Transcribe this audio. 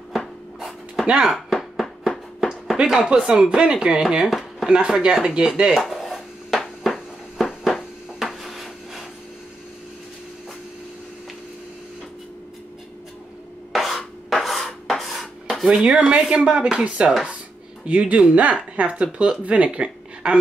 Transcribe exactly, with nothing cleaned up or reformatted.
Now, we're gonna put some vinegar in here, and I forgot to get that. When you're making barbecue sauce, you do not have to put vinegar. I